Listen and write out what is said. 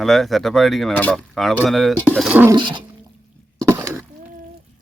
നല്ല സെറ്റപ്പ് ആയിരിക്കണം കണ്ടോ, കാണുമ്പോൾ തന്നെ ഒരു സെറ്റപ്പ്.